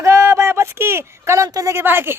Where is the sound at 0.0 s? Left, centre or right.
Right.